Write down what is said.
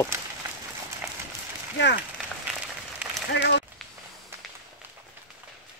Ja.